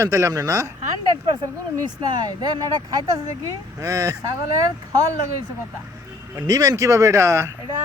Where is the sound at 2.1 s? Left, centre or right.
Right.